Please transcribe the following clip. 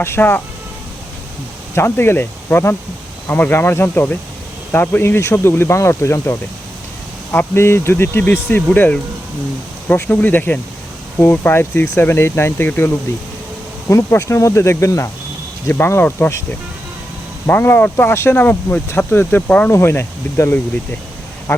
ভাষা জানতে গেলে প্রধান আমার গ্রামার জানতে হবে, তারপর ইংরেজি শব্দগুলি বাংলা অর্থ জানতে হবে। আপনি যদি টিবিএসই বোর্ডের প্রশ্নগুলি দেখেন 4, 5, 6, 7, 8, 9 থেকে 12 অবধি, কোনো প্রশ্নের মধ্যে দেখবেন না যে বাংলা অর্থ আসতে। বাংলা অর্থ আসে না এবং ছাত্রদের পড়ানো হয় না বিদ্যালয়গুলিতে। আর